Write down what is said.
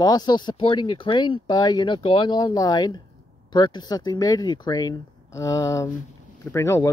Also supporting Ukraine by, you know, going online, purchase something made in Ukraine, to bring home.